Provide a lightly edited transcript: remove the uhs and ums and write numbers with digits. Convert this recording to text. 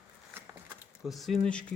Косиночки.